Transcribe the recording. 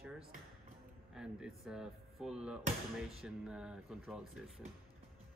And it's a full automation control system.